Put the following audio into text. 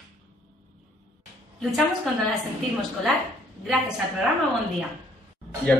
Luchamos contra el absentismo escolar gracias al programa Bon Día. Y a